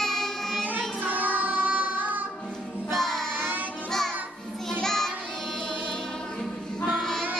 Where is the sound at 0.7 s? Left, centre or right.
Right.